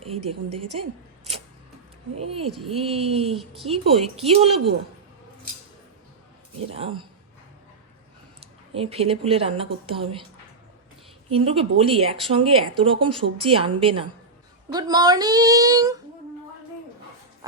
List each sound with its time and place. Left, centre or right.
0.0 s a woman's voice: centre
0.5 s a woman's voice: right
2.6 s speech: centre
3.3 s speech: centre
3.7 s speech: centre
6.7 s speech: centre
8.4 s speech: centre
11.3 s speech: centre